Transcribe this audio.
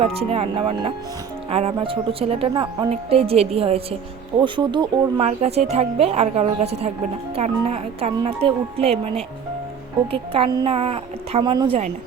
পারছি না রান্নাবান্না। আর আমার ছোটো ছেলেটা না অনেকটাই জেদি হয়েছে, ও শুধু ওর মার কাছেই থাকবে, আর কারোর কাছে থাকবে না। কান্নাতে উঠলে মানে ওকে কান্না থামানো যায় না।